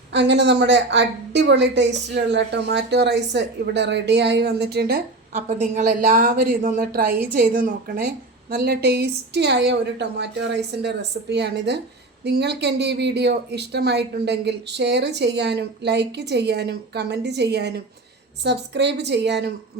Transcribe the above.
അങ്ങനെ നമ്മുടെ അടിപൊളി ടേസ്റ്റിലുള്ള ടൊമാറ്റോ റൈസ് ഇവിടെ റെഡിയായി വന്നിട്ടുണ്ട്. അപ്പം നിങ്ങളെല്ലാവരും ഇതൊന്ന് ട്രൈ ചെയ്ത് നോക്കണേ. നല്ല ടേസ്റ്റിയായ ഒരു ടൊമാറ്റോ റൈസിന്റെ റെസിപ്പിയാണിത്. നിങ്ങൾക്ക് എന്റെ ഈ വീഡിയോ ഇഷ്ടമായിട്ടുണ്ടെങ്കിൽ ഷെയർ ചെയ്യാനും ലൈക്ക് ചെയ്യാനും കമൻറ്റ് ചെയ്യാനും സബ്സ്ക്രൈബ് ചെയ്യാനും.